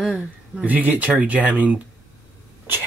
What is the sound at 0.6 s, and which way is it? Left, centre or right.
Speech, centre.